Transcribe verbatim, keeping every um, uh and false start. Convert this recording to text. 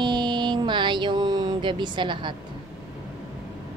Maayong gabi sa lahat.